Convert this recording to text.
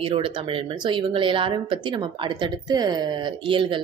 Erode Tamilanban. So இவங்களை எல்லாரும் பற்றி நம்ம அடுத்தடுத்து இயல்கள்.